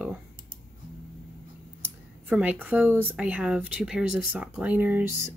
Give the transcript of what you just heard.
For my clothes, I have two pairs of Sockliners.